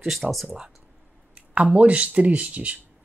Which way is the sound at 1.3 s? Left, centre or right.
Right.